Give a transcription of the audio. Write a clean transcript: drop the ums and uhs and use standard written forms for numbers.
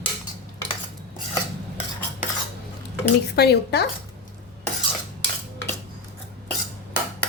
Mix பண்ணி விட்டா.